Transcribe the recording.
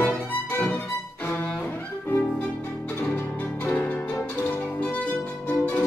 (no speech)